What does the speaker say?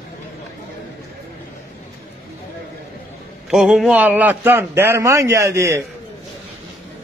Tohumu Allah'tan derman geldi.